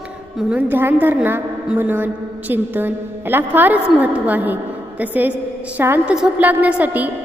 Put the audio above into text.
म्हणून ध्यानधारणा, मनन, चिंतन याला फारच महत्त्व आहे. तसेच शांत झोप लागण्यासाठी.